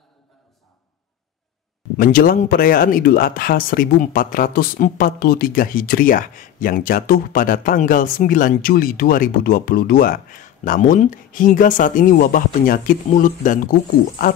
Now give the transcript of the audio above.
Menjelang perayaan Idul Adha 1443 Hijriah yang jatuh pada tanggal 9 Juli 2022. Namun, hingga saat ini wabah penyakit mulut dan kuku.